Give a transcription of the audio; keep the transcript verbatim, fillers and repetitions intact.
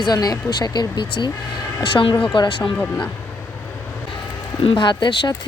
সিজনে পুঁইশাকের বিচি সংগ্রহ করা সম্ভব না। ভাতের সাথে।